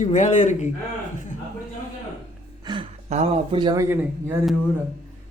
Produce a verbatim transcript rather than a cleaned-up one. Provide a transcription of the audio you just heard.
மேலே இருக்கு. அப்படி சமைக்கணும். ஆமாம், அப்படி சமைக்கணும். யார் ஊரா?